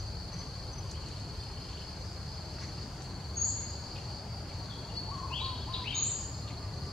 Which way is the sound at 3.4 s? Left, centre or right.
Centre.